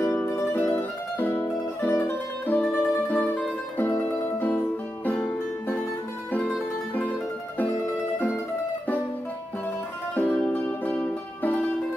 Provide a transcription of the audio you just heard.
(no speech)